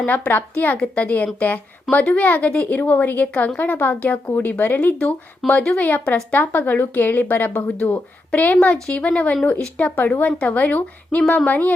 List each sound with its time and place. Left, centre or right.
0.1 s a woman's voice: left
5.5 s a woman's voice: left
7.8 s a woman's voice: left